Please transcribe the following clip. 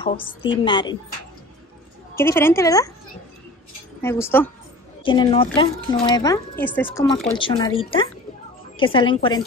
Steve Madden. Qué diferente, ¿verdad? Me gustó. Tienen otra nueva. Esta es como acolchonadita, que sale en 40.